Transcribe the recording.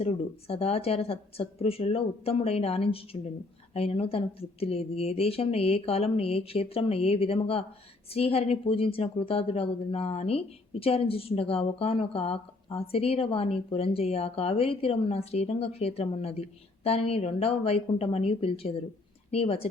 సదాచార సత్పురుషులలో ఉత్తముడై రాణించుచుండెను. అయినను తనకు తృప్తి లేదు. ఏ దేశమున, ఏ కాలమున, ఏ క్షేత్రమున, ఏ విధముగా శ్రీహరిని పూజించిన కృతార్థుడగుదునా అని విచారించుచుండగా ఒకానొక అశరీరవాణి, పురంజయ, కావేరీ తీరమున శ్రీరంగ క్షేత్రమున్నది. దానిని రెండవ వైకుంఠమనియు పిలిచెదరు. నీ.